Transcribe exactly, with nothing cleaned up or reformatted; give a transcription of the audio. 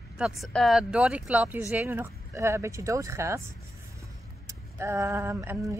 Dat uh, door die klap je zenuw nog uh, een beetje doodgaat. Um, en